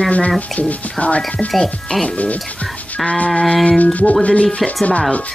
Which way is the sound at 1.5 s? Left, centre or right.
Centre.